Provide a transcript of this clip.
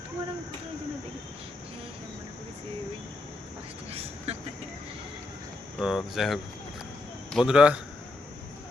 তোমার আমি কোথায় যেন দেখেছি। হ্যাঁ হ্যাঁ, মনে পড়েছে, ওই বাস। যাই হোক বন্ধুরা।